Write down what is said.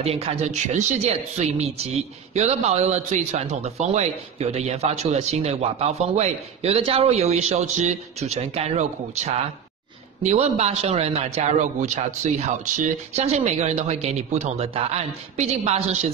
店堪称全世界最密集，有的保留了最传统的风味，有的研发出了新的瓦包风味，有的加入鱿鱼收汁，煮成干肉骨茶。你问巴生人哪家肉骨茶最好吃，相信每个人都会给你不同的答案。毕竟巴生实。